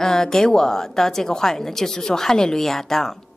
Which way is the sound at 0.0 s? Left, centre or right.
Centre.